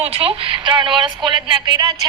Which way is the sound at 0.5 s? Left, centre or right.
Right.